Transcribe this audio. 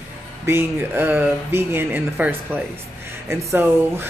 being a vegan in the first place. And so